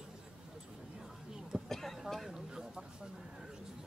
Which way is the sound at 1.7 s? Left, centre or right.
Centre.